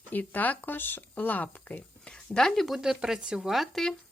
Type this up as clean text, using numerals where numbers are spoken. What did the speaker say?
І також лапки. Далі буде працювати.